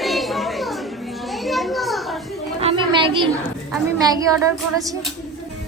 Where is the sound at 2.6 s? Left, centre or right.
Centre.